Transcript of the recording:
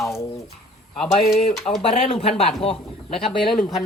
เอาใบละ1,000 บาทพอนะครับใบละ1,000